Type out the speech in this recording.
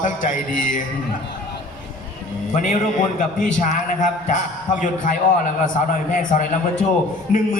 ทั้งใจดี วันนี้ร่วมบุญกับพี่ช้างนะครับ จากภาพยนตร์คายอ้อแล้วก็สาวน้อยแพงสาวน้อยลำเพื่อโชว์